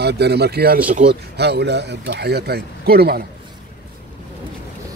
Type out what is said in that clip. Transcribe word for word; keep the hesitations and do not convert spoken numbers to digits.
الدنماركية لسقوط هؤلاء الضحيتين. كونوا معنا.